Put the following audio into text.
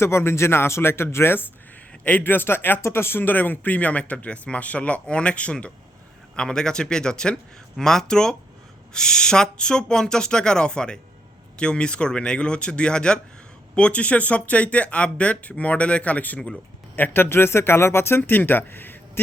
পারবেন যে না, আসলে একটা ড্রেস, এই ড্রেসটা এতটা সুন্দর এবং প্রিমিয়াম একটা ড্রেস, মার্শাল্লাহ অনেক সুন্দর। আমাদের কাছে পেয়ে যাচ্ছেন মাত্র 750 টাকার অফারে, কেউ মিস করবেন না। এগুলো হচ্ছে 2025-এর সবচাইতে আপডেট মডেলের কালেকশনগুলো। একটা ড্রেসের কালার পাচ্ছেন তিনটা।